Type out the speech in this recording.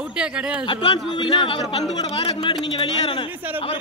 அவுட்டே கிடையாது. அட்வான்ஸ் மூவிங்னா அவர் பந்து போட வாரதுக்கு முன்னாடி நீங்க வெளியேறணும். அவர்.